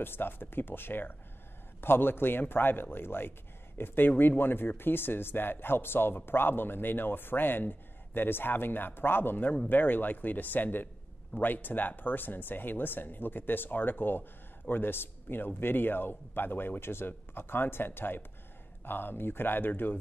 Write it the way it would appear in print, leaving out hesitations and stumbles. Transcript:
Of stuff that people share publicly and privately. Like if they read one of your pieces that helps solve a problem and they know a friend that is having that problem, they're very likely to send it right to that person and say, hey, listen, look at this article or this video, by the way, which is a content type. You could either do a